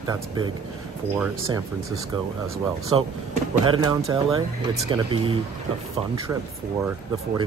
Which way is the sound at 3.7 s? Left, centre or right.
Centre.